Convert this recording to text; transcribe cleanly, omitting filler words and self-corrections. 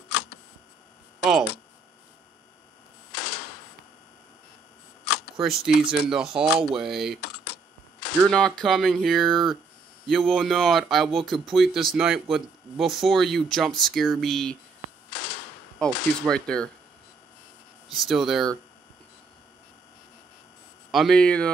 Oh. Christy's in the hallway. You're not coming here. You will not. I will complete this night before you jump scare me. Oh, he's right there. He's still there. I mean,